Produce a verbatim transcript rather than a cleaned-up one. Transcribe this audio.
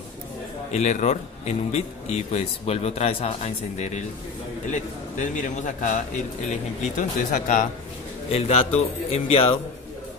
el error en un bit y pues vuelve otra vez a, a encender el, el L E D. Entonces miremos acá el, el ejemplito. Entonces acá el dato enviado.